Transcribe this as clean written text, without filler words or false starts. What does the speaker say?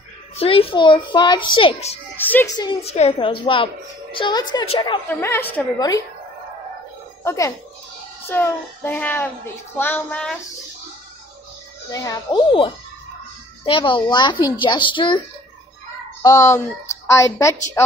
3, 4, 5, 6. 6 hidden scarecrows. Wow. So let's go check out their masks, everybody. Okay. So they have these clown masks. They have, oh, they have a laughing jester. I bet you,